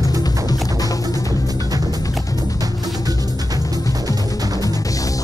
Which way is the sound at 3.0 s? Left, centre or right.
Right.